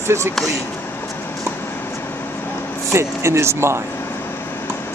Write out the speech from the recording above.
Physically fit in his mind.